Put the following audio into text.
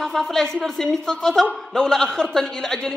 አፋፍ ላይ ሲደርስ የሚጸጸተው لولا أخرتني إلى أجل።